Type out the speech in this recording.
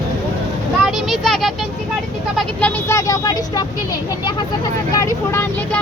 गाडी मी जाग्यावर, त्यांची गाडी तिथं बघितलं, मी जाग्यावर गाडी स्टॉप केली. ह्यांनी हसत हसत गाडी पुढे आणली. त्या.